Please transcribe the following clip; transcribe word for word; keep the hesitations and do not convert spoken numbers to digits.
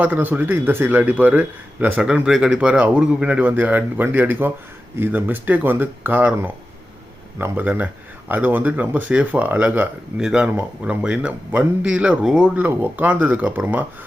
காப்பாற்றுறேன்னு சொல்லிட்டு இந்த சைடில் அடிப்பார், இல்லை சடன் பிரேக் அடிப்பார், அவருக்கு பின்னாடி வந்து அடி- வண்டி அடிக்கும். இந்த மிஸ்டேக் வந்து காரணம் நம்ம தானே. அதை வந்துட்டு ரொம்ப சேஃபாக, அழகாக, நிதானமாக நம்ம என்ன வண்டியில் ரோட்டில் உக்காந்ததுக்கப்புறமா.